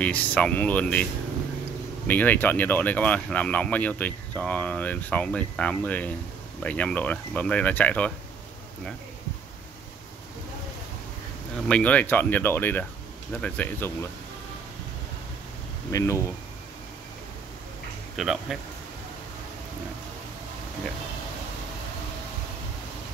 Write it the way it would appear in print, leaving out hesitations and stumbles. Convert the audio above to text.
Sóng luôn đi. Mình có thể chọn nhiệt độ đây các bạn, làm nóng bao nhiêu tùy, cho lên 60, 80, 75 độ này, bấm đây là chạy thôi. Đấy. Mình có thể chọn nhiệt độ đây được, rất là dễ dùng luôn. Menu tự động hết. Đấy.